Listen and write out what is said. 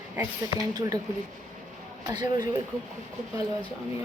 এক সেকেন্ড, চুলটা খুলি। আশা করি সবাই খুব খুব খুব ভালো আছো। আমি।